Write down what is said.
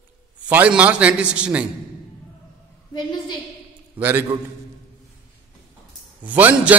5 March 1969. Wednesday. Very good. 1.